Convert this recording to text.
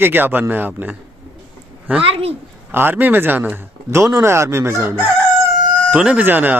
क्या बनना है आपने? आर्मी। आर्मी में जाना है? दोनों ने आर्मी में जाना है। तूने भी जाना है?